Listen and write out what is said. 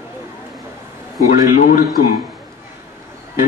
உங்கள் எல்லோருக்கும்.